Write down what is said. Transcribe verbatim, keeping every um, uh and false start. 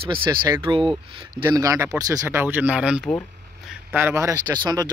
ସେ ସାଇଡ଼୍ରୁ ଯେନ୍ ଗାଁଟା ପଡ଼୍ସି, ସେଟା ହଉଛେ ନାରାୟଣପୁର। ତାର ବାହାରେ ଷ୍ଟେସନର।